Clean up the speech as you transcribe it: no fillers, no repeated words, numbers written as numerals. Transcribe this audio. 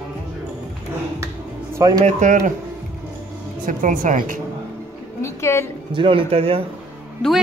2 mètres 75. Nickel. Dis-le en italien. 2.